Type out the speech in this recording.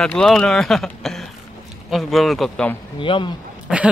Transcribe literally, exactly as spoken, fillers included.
Gloner. It's really good though. Yum.